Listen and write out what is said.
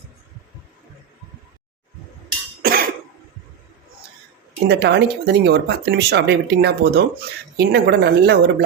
இந்த டானிக் வந்து நீங்கள் ஒரு 10 நிமிஷம் அப்படியே விட்டிங்கன்னா போதும். இன்னும் கூட நல்ல ஒரு.